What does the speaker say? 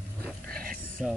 Eso.